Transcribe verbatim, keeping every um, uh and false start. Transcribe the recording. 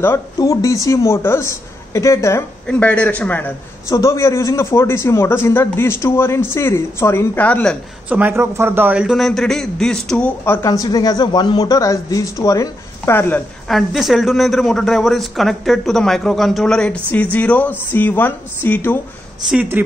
The two D C motors at a time in bidirectional manner. So though we are using the four D C motors, in that these two are in series, sorry, in parallel. So micro for the L two nine three D, these two are considering as a one motor, as these two are in parallel. And this L two nine three motor driver is connected to the microcontroller at C zero, C one, C two, C three.